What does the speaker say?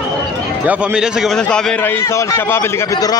E a família, esse que você está a ver aí são os shabab de capturar.